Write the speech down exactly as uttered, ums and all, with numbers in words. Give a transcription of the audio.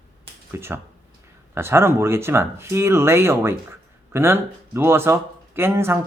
그쵸? 자, 잘은 모르겠지만 he lay awake. 그는 누워서 깬 상태.